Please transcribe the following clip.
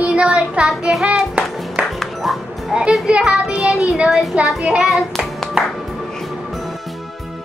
You know it, clap your hands. If you're happy and you know it, clap your hands.